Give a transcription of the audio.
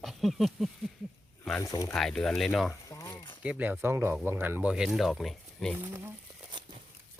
หมานส่งถ่ายเดือนเลยเนาะ จ้า เก็บแล้วสองดอก วังหันบ่เห็นดอกนี่ นี่